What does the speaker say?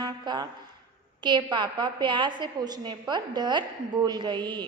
का के पापा प्यार से पूछने पर डर भूल गई.